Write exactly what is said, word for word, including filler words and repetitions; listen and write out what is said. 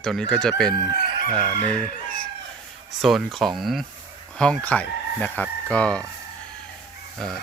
ตรงนี้ก็จะเป็นเอ่อใน โซนของ ห้องไข่นะครับ ก็ เอ่อ